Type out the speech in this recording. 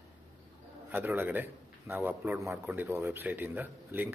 ಅದರೊಳಗಡೆ ನಾವು ಅಪ್ಲೋಡ್ ಮಾಡಿಕೊಂಡಿರುವ ವೆಬ್ಸೈಟಿಂದ ಲಿಂಕ್.